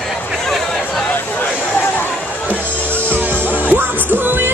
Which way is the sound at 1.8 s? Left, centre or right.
Left.